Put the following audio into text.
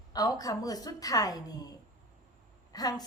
เอาค่ะมื้อสุดท้ายนี่ หัง